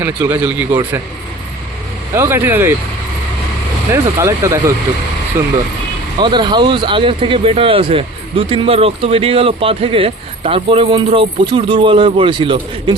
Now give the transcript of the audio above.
এখানে চুলকাচুলকি করছে। ও ক্যাটরিনা কাইফ, দেখেছো কালারটা দেখো একটু সুন্দর। আমাদের হাউস আগের থেকে বেটার আছে। 2-3 বার রক্ত বেরিয়ে গেল পা থেকে, তারপরে বন্ধুরা ও প্রচুর দুর্বল হয়ে পড়েছিল, কিন্তু।